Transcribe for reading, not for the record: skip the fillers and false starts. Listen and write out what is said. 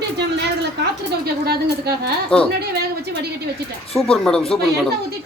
Channel நேரத்தில் காத்திருக்க வைக்க கூடாதுங்கிறதுக்காக முன்னாடியே வேக வச்சு வடிகட்டி வச்சுட்டேன். Super madam, super madam. எண்ணெய் ஊற்றி.